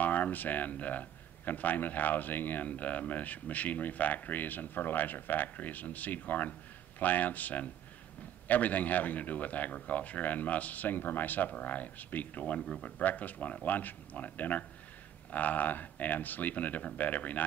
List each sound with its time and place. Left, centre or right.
0.0 s speech: left